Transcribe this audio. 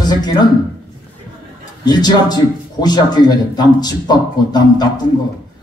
새끼는 일찌감치 고시학교에 가지고 남 집 받고 남 나쁜 거.